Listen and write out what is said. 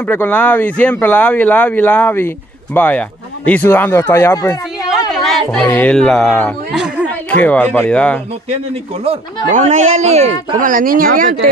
Siempre con la Abby, siempre la Abby, la Abby, la Abby. Vaya. Y sudando hasta allá, pues. Oela. Qué barbaridad. No tiene ni color. Vamos, Nayeli, como la niña de antes.